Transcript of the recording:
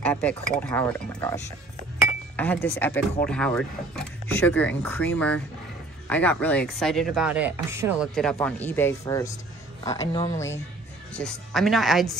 Epic Holt Howard. Oh my gosh. I had this Epic Holt Howard sugar and creamer. I got really excited about it. I should have looked it up on eBay first. I normally just, I mean, I'd